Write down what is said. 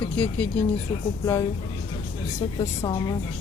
Такі, як я Денису купляю. Все те саме.